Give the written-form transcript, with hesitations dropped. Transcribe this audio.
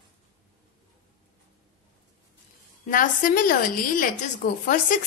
Now similarly, let us go for 6.